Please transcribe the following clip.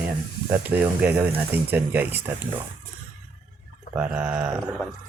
Ayan, tatlo yung gagawin natin dyan guys, tatlo. Para